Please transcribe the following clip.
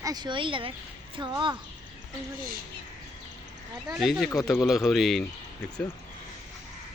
এই যে কতগুলো হরিণ দেখছো?